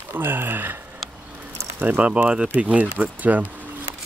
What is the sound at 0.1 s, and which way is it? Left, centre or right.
Speech, right.